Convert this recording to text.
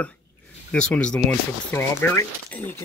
This one is the one for the thrall bearing. And you can